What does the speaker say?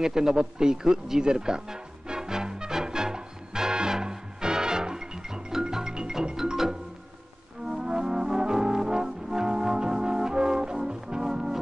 げて登っていくジーゼルカー。